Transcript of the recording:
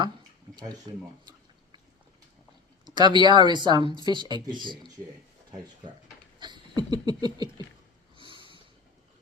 It tastes similar. Caviar is fish eggs. Fish eggs, yeah. Tastes crap.